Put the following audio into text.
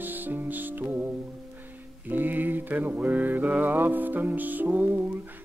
Sin stol i den røde aftensol.